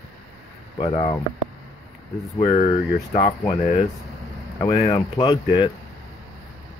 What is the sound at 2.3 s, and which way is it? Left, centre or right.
Speech, left.